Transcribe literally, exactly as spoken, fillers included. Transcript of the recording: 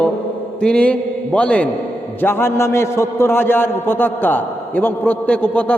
তিনি বলেন, জাহান্নামে সত্তর হাজার উপত্যকা এবং প্রত্যেক উপত্যকা।